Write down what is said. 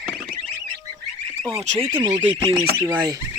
О, чуєте, молодий півень співає.